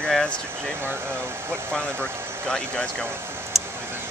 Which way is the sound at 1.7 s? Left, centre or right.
Centre.